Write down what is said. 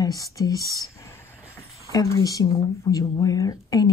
Has this everything you wear.